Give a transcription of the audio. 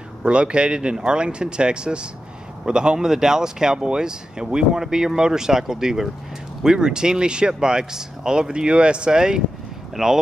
We're located in Arlington, Texas. We're the home of the Dallas Cowboys, and we want to be your motorcycle dealer. We routinely ship bikes all over the USA and all